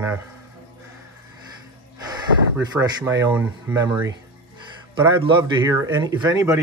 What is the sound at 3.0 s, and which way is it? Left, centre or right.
Speech, centre.